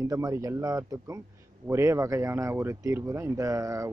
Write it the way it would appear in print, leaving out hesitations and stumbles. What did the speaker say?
இந்த மாதிரி எல்லாத்துக்கும் ஒரே வகையான ஒரு தீர்வு தான் இந்த.